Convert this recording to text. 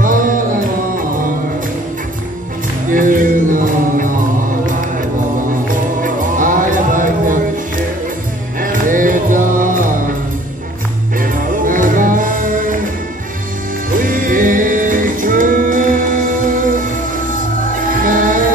All I want, you know, all I want, I worship and adore. In other words, please be true.